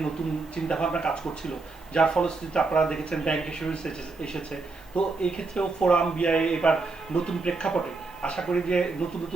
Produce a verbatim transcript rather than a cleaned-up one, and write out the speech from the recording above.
নতুন চিন্তাভাবনা কাজ করছিল, যার ফলশ্রুতিতে আপনারা দেখেছেন ব্যাংক ইন্স্যুরেন্স এসেছে। তো এই ক্ষেত্রেও ফোরাম বিআইএ এবার নতুন প্রেক্ষাপটে আশা করি যে নতুন নতুন।